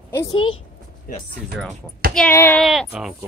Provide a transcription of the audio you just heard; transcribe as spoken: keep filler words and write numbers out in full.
Is he? Yes, he's your uncle. Yeah. Uncle.